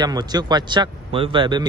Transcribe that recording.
Một chiếc Wildtrak mới về bên mình.